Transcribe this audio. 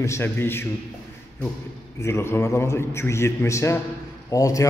5, yo'q, uzr, hurmatli obunachilar, 270 6.